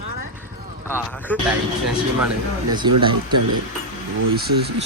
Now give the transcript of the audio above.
Diet നസീമാണ്, Naseem ഡയറ്റാണ്. Voice.